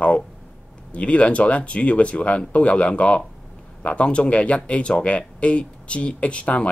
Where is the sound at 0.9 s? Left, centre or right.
Left.